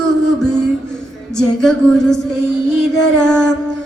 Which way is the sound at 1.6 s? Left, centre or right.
Centre.